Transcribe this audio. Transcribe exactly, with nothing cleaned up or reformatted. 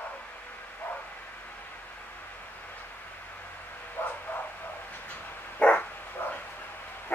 (no speech)